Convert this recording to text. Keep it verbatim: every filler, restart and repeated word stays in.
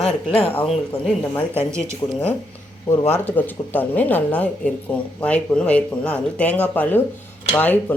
இருக்குல்ல, அவங்களுக்கு வந்து இந்த மாதிரி கஞ்சி வச்சு கொடுங்க. ஒரு வாரத்துக்கு வச்சு கொடுத்தாலுமே நல்லா இருக்கும். வாய் புண்ணு வயிறு புண்ணுலாம் அது தேங்காய் பால் வாய் புண்ணு.